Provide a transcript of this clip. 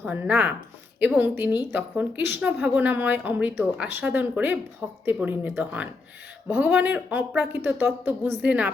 হন না এবং তিনি তখন কৃষ্ণ ভাবনাময় অমৃত আস্বাদন করে ভক্তে পরিণত হন। ভগবানের অপ্রাকৃত তত্ত্ব বুঝতে না।